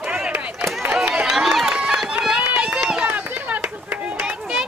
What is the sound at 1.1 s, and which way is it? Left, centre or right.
Run, centre.